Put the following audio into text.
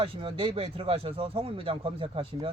하시면 네이버에 들어가셔서 송우매장 검색하시면.